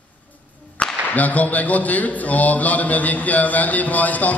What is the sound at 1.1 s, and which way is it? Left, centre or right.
Speech, left.